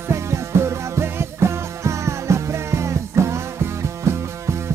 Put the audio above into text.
Enseñas tu rabito a la prensa.